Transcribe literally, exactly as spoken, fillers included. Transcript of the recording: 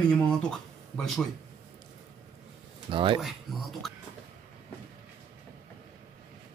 Мне молоток большой. Давай. Давай, молоток.